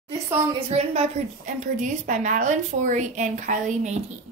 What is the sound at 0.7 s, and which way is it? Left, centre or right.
A woman's voice, right.